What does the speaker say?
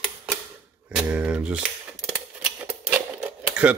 And just cut